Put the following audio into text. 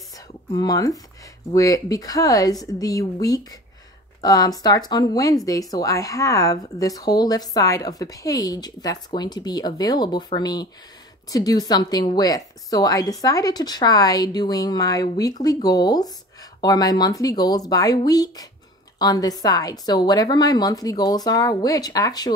Month, because the week starts on Wednesday, so I have this whole left side of the page that's going to be available for me to do something with. So I decided to try doing my weekly goals or my monthly goals by week on this side. So whatever my monthly goals are, which